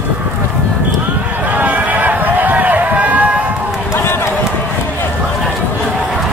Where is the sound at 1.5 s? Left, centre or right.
Right.